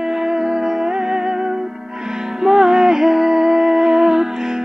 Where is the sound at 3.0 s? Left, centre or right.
Centre.